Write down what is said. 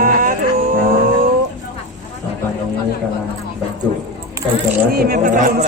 นะ ตอนนี้กำลังบรรจุใกล้จะแล้วเสร็จแล้ว